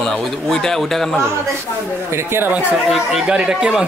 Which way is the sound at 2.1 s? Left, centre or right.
Right.